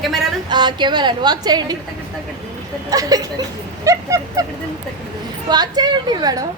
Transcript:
కెమెరాలు. కెమెరాలు వాక్ చేయండి, వాక్ చేయండి మేడం.